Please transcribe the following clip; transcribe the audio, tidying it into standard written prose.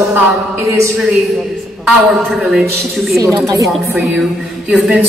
It is really our privilege to be able to perform for you. You've been